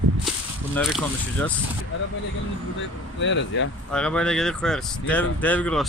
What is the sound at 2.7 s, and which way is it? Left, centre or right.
Speech, left.